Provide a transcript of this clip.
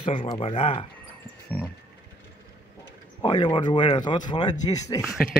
Tots vam anar. Oh, llavors ho era tot, falangista.